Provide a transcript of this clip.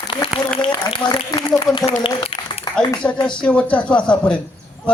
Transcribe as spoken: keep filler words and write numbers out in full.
मी ठरवलंय आणि माझ्या टीमनं पण ठरवलंय, आयुष्याच्या शेवटच्या श्वासापर्यंत.